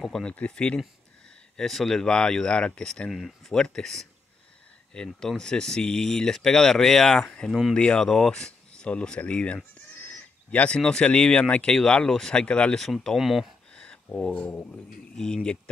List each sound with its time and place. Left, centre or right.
0.2 s speech: left
1.6 s speech: centre
3.1 s speech: centre
7.7 s speech: left
8.0 s speech: centre
9.9 s a sound: left
10.8 s speech: centre
12.8 s speech: centre
13.7 s a sound: left
14.4 s speech: left
14.7 s speech: centre